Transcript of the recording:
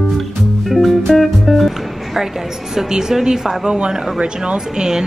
All right guys, so these are the 501 Originals in